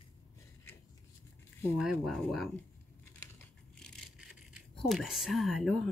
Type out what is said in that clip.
Ouais, waouh, waouh. Oh, bah ça, alors.